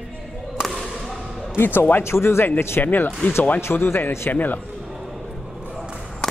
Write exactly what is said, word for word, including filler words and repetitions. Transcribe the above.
一走完球就在你的前面了，一走完球就在你的前面了。